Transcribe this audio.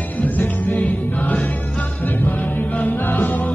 69, and they might even now.